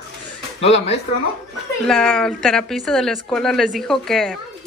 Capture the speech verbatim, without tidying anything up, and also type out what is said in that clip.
No, la maestra, ¿no? La terapista de la escuela les dijo que.